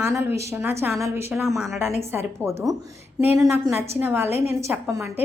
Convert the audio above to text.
నా ఛానల్ విషయంలో ఆమె అనడానికి సరిపోదు. నేను నాకు నచ్చిన వాళ్ళే నేను చెప్పమంటే.